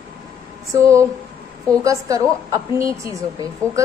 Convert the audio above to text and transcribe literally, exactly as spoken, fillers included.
सो focus करो अपनी चीज़ों पे, फोकस।